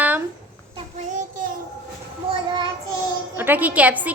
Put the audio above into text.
তারপরে বড় আছে। ওটা কি?